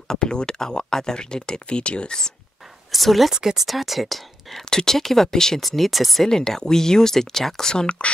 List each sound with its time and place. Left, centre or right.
0.1 s speech: centre
2.9 s speech: centre
3.3 s speech: centre
4.6 s speech: centre
5.6 s speech: centre
6.2 s speech: centre